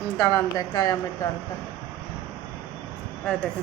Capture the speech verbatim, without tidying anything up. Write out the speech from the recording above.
দাঁড়ান দেখায় আমের ডালটা। এই দেখেন।